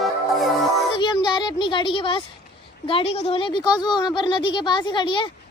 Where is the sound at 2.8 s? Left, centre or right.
Left.